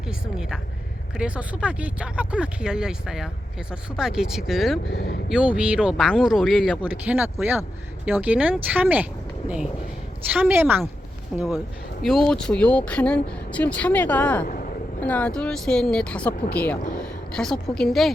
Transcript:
있습니다. 그래서 수박이 조그맣게 열려 있어요. 그래서 수박이 지금 요 위로 망으로 올리려고 이렇게 해놨고요. 여기는 참외, 네, 참외망. 요 칸은 지금 참외가 하나, 둘, 셋, 넷, 다섯 폭이에요. 다섯 폭인데.